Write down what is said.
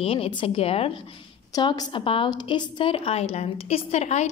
It's a girl, talks about Easter Island. Easter Island.